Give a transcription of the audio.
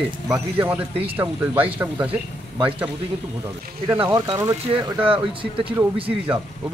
বাকি যে আমাদের 23টা বুথ, 22টা বুথ আছে, 22টা বুথেই কিন্তু ভোট হবে। এটা না হওয়ার কারণ হচ্ছে ওই সিটটা ছিল ওবিসি রিজার্ভ।